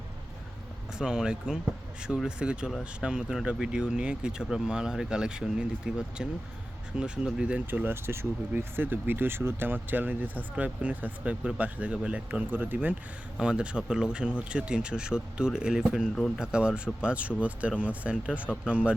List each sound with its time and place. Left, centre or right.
0.9 s speech: centre
7.7 s speech: right
13.4 s speech: centre